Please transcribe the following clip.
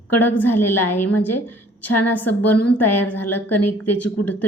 कडक झालेलं आहे, म्हणजे छान असं बनवून तयार झालं. कणिक त्याची कुठंतरी.